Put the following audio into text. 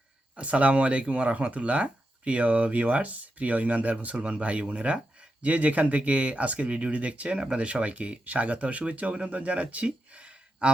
আসসালামু আলাইকুম রহমতুল্লাহ। প্রিয় ভিউয়ার্স, প্রিয় ইমানদার মুসলমান ভাই বোনেরা, যে যেখান থেকে আজকের ভিডিওটি দেখছেন আপনাদের সবাইকে স্বাগত, শুভেচ্ছা, অভিনন্দন জানাচ্ছি।